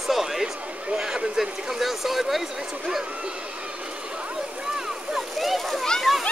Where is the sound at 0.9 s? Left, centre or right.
Right.